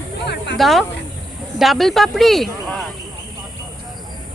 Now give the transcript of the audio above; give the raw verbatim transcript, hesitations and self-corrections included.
দাও ডাবল পাপড়ি।